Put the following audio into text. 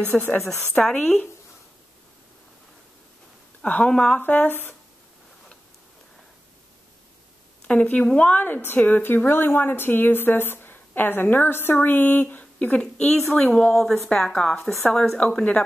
Use this as a study, a home office. And if you wanted to, if you really wanted to use this as a nursery, you could easily wall this back off. The sellers opened it up.